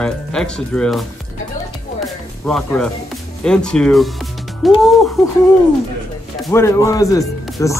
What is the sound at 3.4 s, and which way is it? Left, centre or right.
Speech, centre.